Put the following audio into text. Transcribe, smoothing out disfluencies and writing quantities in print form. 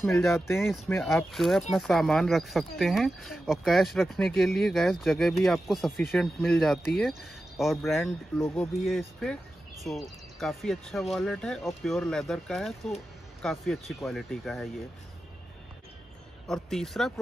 मिल जाते हैं। इसमें आप जो है अपना सामान रख सकते हैं और कैश रखने के लिए गैस जगह भी आपको सफिशिएंट मिल जाती है और ब्रांड लोगो भी है इस पर। सो काफ़ी अच्छा वॉलेट है और प्योर लेदर का है, तो काफ़ी अच्छी क्वालिटी का है ये। और तीसरा।